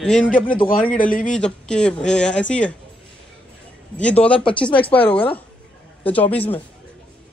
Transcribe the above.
ये इनके अपनी दुकान की डली हुई, जबकि ऐसी है। ये 2025 में एक्सपायर हो गया ना या 24 में?